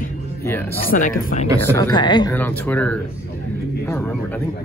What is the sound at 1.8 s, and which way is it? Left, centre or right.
A man's voice, centre.